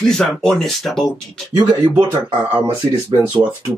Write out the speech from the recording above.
least I'm honest about it. You bought a Mercedes Benz worth 2.